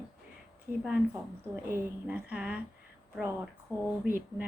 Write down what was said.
ที่บ้านของตัวเองนะคะ ปลอดโควิดนะ